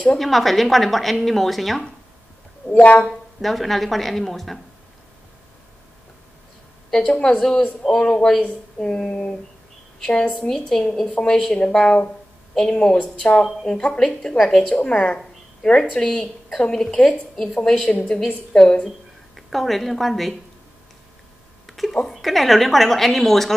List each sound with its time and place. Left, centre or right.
0.2 s a woman's voice: centre
2.8 s speech: left
3.1 s a woman's voice: centre
6.9 s a woman's voice: centre
17.8 s a woman's voice: left
18.9 s speech: centre
21.6 s a woman's voice: centre